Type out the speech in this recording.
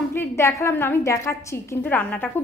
Complete দেখালাম না, আমি দেখাচ্ছি, কিন্তু রান্নাটা খুব।